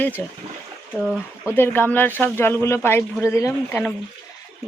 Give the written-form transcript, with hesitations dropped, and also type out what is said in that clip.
বুঝেছো? তো ওদের গামলার সব জলগুলো পাইপ ভরে দিলাম, কেন।